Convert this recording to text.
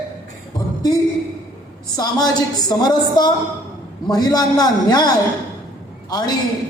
भक्ती, सामाजिक समरसता, महिलांना न्याय आणि.